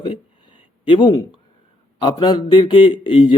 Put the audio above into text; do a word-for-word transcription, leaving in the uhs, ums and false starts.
এবং আপনাদেরকে এই যে।